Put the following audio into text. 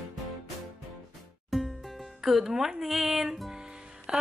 Good morning.